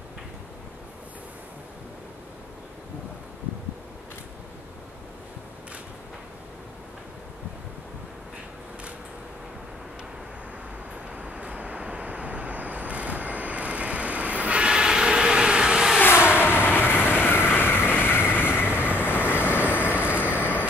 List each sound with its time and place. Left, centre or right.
11.1 s vehicle: right
16.0 s vehicle: left